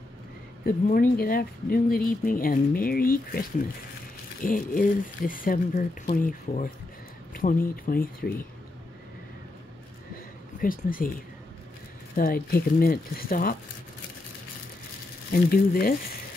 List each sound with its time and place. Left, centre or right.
0.7 s speech: left
10.6 s speech: left
12.2 s speech: left
15.3 s speech: left